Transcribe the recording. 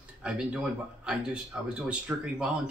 I was doing strictly volunteer.